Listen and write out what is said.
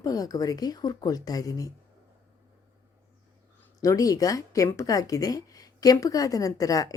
ಕೆಂಪಗಾಗೋವರೆಗೆ ಹುರ್ಕೊಳ್ತಾ ಇದ್ದೀನಿ. ನೋಡಿ, ಈಗ ಕೆಂಪಗಾಗಿದೆ. ಕೆಂಪಗಾದ ನಂತರ.